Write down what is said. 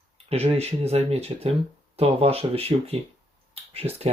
Jeżeli się nie zajmiecie tym, to wasze wysiłki wszystkie.